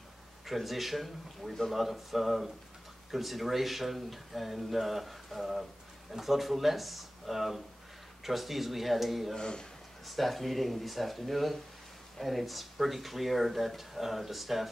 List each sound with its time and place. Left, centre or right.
0.5 s speech: centre
9.4 s speech: left
10.0 s speech: centre